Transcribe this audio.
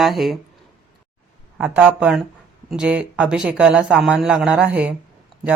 आहे. आता आपण जे अभिषेकाला सामान लागणार आहे, ज्या